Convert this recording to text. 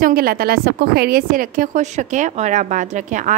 होंगे। अल्लाह ताला सबको खैरियत से रखे, खुश रखे और आबाद रखे।